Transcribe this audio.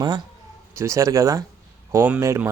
చూశారు కదా, home made.